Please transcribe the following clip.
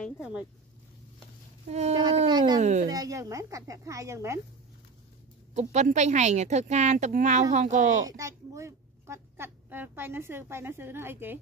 ធ្វើម៉េចចឹងឲ្យតកែដឹងស្ដីយើងមែនកាត់ប្រាក់ខែយើងមែន កុំប៉ិនពេកហែងធ្វើការទៅមកហងក៏ ដាច់មួយគាត់កាត់បៃនៅស៊ឺបៃនៅស៊ឺហ្នឹងអីគេ។